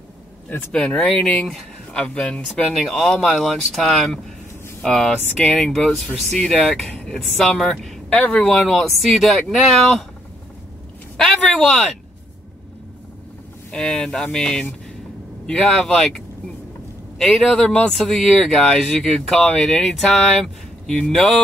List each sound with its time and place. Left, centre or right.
0.9 s speech: centre
8.1 s speech: left
8.5 s speech: centre
11.1 s a sound: centre
13.7 s speech: centre
17.5 s speech: centre